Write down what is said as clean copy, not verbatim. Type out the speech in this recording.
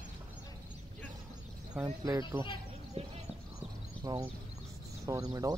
Time play to long, sorry, mid.